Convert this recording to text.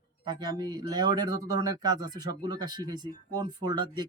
তাকে আমি লেআউটের যত ধরনের কাজ আছে সবগুলো কাজ শিখাইছি, কোন ফোল্ডার দিয়ে।